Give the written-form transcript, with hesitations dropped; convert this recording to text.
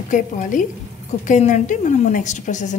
Cook అయిపోవాలి. Cook అయిందంటే మనము నెక్స్ట్ ప్రాసెస్.